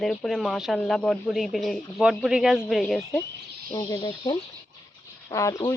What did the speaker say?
উপরে মাশাআল্লাহ বটবুড়ি গাছ বেড়ে গেছে, এই যে দেখেন। আর ওই